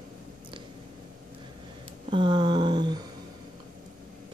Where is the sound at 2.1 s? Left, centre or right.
Centre.